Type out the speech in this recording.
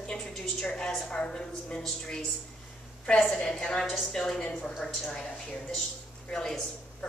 Introduced her as our Women's Ministries president, and I'm just filling in for her tonight up here. This really is her.